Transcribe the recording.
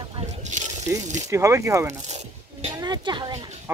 কি বৃষ্টি হবে কি হবে না? মনে হচ্ছে হবে না।